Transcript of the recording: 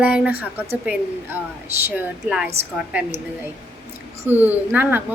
แรกนะคะก็จะเป็นเชิ้ตลายสกอตแบบนี้เลย คือน่ารัก